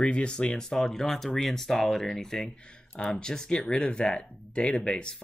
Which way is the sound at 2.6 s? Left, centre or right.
Left.